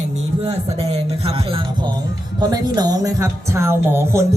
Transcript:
ห่งนี้เพื่อแสดงนะครับ ใช่ พลังของพ่อแม่พี่น้องนะครับ ชาวหมอคน